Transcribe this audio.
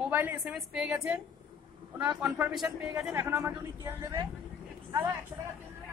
মোবাইলে SMS পেয়ে গেছেন, ওনার কনফার্মেশন পেয়ে গেছেন। এখন আমাকে উনি তেল দেবে। দাদা 100 টাকা তেল দেবেন।